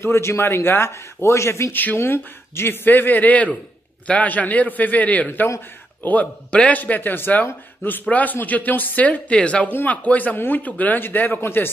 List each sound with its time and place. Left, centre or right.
0.0 s a man's voice: left
1.7 s a man's voice: left
9.7 s a man's voice: left